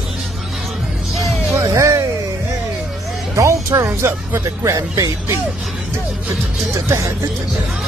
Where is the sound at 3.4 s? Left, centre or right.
Right.